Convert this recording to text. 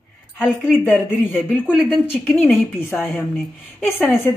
हल्की दरदरी है, बिल्कुल एकदम चिकनी नहीं पीसा है हमने। इस तरह से।